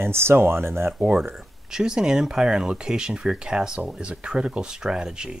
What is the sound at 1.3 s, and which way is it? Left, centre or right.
Speech, centre.